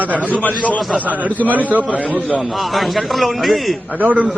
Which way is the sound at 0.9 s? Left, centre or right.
Right.